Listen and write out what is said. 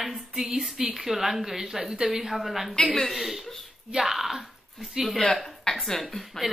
And do you speak your language? Like, we don't really have a language. English. Yeah. We speak it. Accent.